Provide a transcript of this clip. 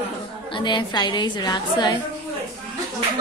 अन्त यहाँ फ्राई राइसहरू आएको छ है।